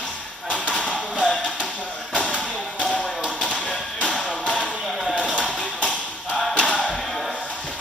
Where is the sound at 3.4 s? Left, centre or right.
Left.